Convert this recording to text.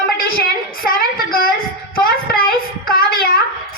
Competition, 7th girls, first prize Kavya.